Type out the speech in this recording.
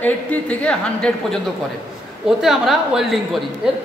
80 থেকে 100 পর্যন্ত করে, ওতে আমরা ওয়েল্ডিং করি। এর।